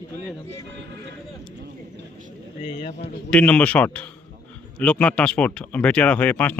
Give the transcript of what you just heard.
3 নম্বর shot Loknath transport ভেটিয়ারা হয়ে 5।